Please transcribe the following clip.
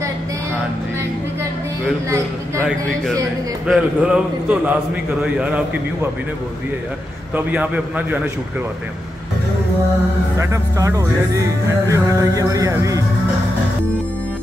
हाँ जी बिल्कुल, लाइक भी कर दें बिल्कुल। अब तो लाजमी करो यार, आपकी न्यू भाभी ने बोल दिया यार। तो अब यहाँ पे अपना जो है ना शूट करवाते हैं। सेटअप स्टार्ट हो गया जी, एंट्री होने लगी है बड़ी हैवी।